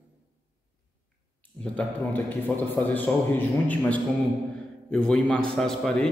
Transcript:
Já tá pronto aqui, falta fazer só o rejunte, mas como eu vou emassar as paredes,